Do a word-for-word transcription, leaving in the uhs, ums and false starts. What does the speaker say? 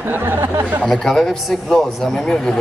המקרר הפסיק? לא, זה הממיר, גברת.